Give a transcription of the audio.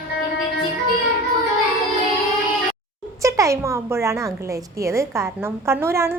ഉച്ച ടൈം ആകുമ്പോഴാണ് അങ്കിൾ എത്തിയത്. കാരണം കണ്ണൂരാണ്.